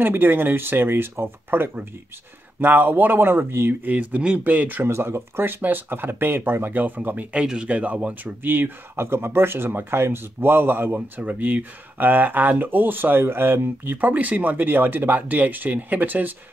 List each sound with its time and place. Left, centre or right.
0.0 s speech: right
3.8 s speech: right
4.9 s speech: right
7.4 s speech: centre; by 11.0 s right
11.1 s speech: right